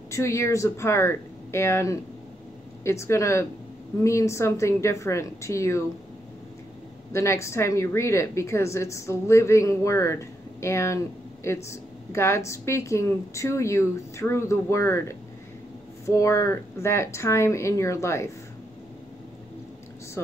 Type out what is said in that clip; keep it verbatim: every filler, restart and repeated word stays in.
two years apart, and it's gonna mean something different to you the next time you read it, because it's the living Word, and it's God speaking to you through the Word for that time in your life. So.